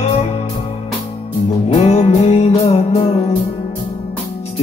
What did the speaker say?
And the world may not know.